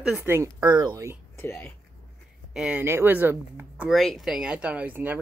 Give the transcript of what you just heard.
This thing early today, and it was a great thing. I thought I was never